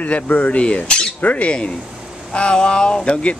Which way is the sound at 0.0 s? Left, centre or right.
Left.